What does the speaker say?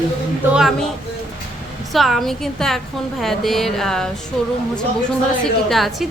তো আমি কিন্তু এখন ভাইয়াদের শোরুম হচ্ছে বসুন্ধরা সিটিতে আছি।